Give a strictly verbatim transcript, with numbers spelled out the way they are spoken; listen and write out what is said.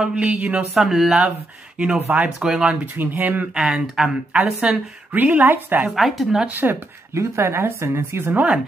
Probably, you know, some love, you know, vibes going on between him and um, Allison. Really liked that, because I did not ship Luther and Allison in season one.